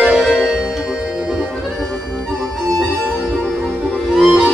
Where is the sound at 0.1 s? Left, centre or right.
Centre.